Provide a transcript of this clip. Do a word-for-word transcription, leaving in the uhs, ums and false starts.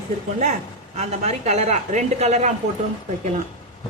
இருக்கும்ல, அந்த மாதிரி கலராக ரெண்டு கலராக போட்டும் வைக்கலாம்.